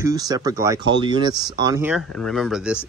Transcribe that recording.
Two separate glycol units on here. And remember, this